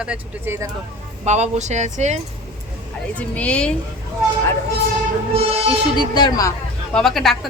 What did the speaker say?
ছুটেছে। এই দেখো বাবা বসে আছে, আর এই যে মেয়ে, আর বিশ্বজিৎদার মা। বাবাকে ডাক্তার।